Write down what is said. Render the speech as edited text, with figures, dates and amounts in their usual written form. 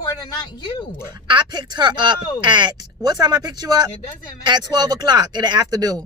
And not you. I picked her up at, what time I picked you up? It doesn't matter. At 12 o'clock in the afternoon.